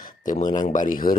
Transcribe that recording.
Teu meunang bari.